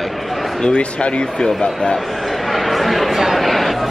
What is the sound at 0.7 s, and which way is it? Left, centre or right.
Speech, left.